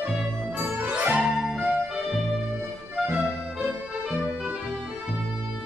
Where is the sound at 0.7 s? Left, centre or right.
Right.